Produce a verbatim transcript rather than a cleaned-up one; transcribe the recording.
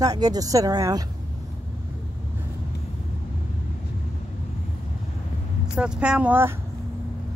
Not good to sit around. So it's Pamela.